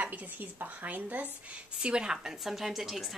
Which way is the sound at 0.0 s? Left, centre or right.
Right.